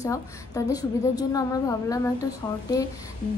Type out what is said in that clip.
চাও তাদের সুবিধার জন্য আমরা ভাবলাম একটা শর্টে।